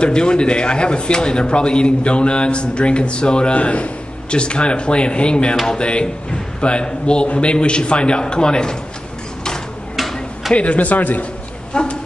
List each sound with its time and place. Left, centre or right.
0.0 s speech: left
10.5 s speech: left
11.7 s a sound: left